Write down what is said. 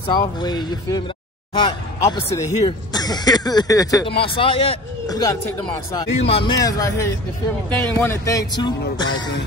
Southway, you feel me? Hot opposite of here. Took them outside yet? We gotta take them outside. These my mans right here, you feel me? Thing one and thing two. You know the vibe.